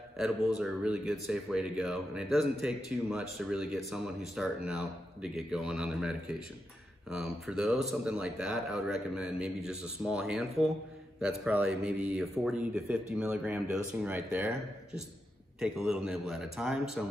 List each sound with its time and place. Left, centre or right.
0.2 s speech: centre
15.6 s speech: centre